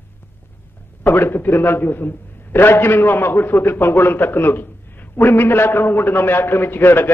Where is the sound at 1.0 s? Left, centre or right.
Left.